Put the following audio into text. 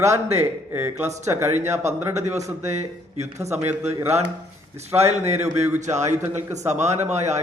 ഇറാന്റെ ക്ലസ്റ്റർ കഴിഞ്ഞ 12 ദിവസത്തെ യുദ്ധസമയത്ത് ഇറാൻ ഇസ്രായേൽ നേരെ ഉപയോഗിച്ച ആയുധങ്ങൾക്ക് സമാനമായ.